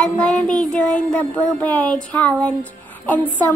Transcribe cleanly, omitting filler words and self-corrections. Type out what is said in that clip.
I'm going to be doing the blueberry challenge and so.